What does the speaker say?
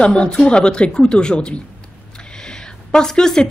À mon tour à votre écoute aujourd'hui. Parce que c'est